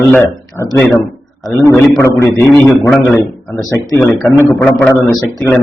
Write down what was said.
அல்ல அத்வைதம். அதிலிருந்து வெளிப்படக்கூடிய தெய்வீக குணங்களை, அந்த சக்திகளை, கண்ணுக்கு புலப்படாத அந்த சக்திகளை.